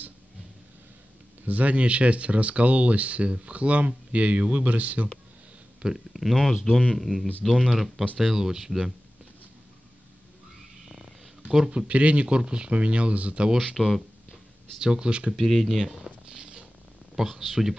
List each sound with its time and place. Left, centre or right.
1.4 s speech: right
5.9 s speech: centre
6.7 s speech: left
7.0 s speech: centre
8.2 s speech: centre
10.9 s a sound: centre
11.7 s speech: right
13.7 s speech: centre
14.3 s speech: centre
15.3 s speech: centre
16.3 s a sound: right
17.1 s speech: centre